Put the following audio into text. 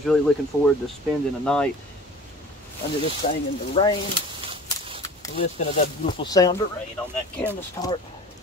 Really looking forward to spending a night under this thing in the rain, listening to that beautiful sound of rain on that canvas tarp.